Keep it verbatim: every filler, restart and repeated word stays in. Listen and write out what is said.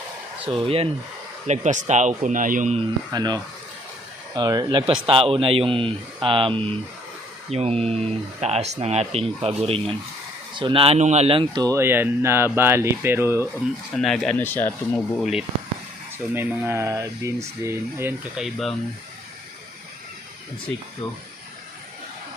So yan, lagpas tao ko na yung ano, or lagpas tao na yung um, yung taas ng ating paguringan. So naano nga lang to, ayan, nabali pero um, nag ano siya, tumubo ulit. So may mga beans din. Ayan, kakaibang insekto.